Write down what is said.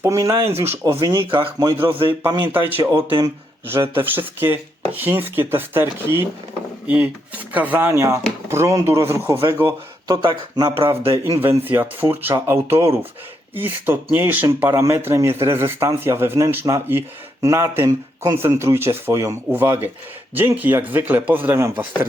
Wspominając już o wynikach, moi drodzy, pamiętajcie o tym, że te wszystkie chińskie testerki i wskazania prądu rozruchowego to tak naprawdę inwencja twórcza autorów. Istotniejszym parametrem jest rezystancja wewnętrzna i na tym koncentrujcie swoją uwagę. Dzięki jak zwykle, pozdrawiam Was serdecznie.